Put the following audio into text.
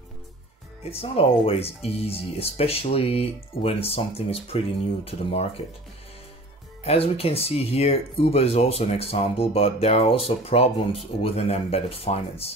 It's not always easy, especially when something is pretty new to the market. As we can see here, Uber is also an example, but there are also problems within embedded finance.